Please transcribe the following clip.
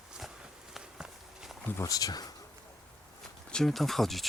Zobaczcie. Będziemy tam wchodzić.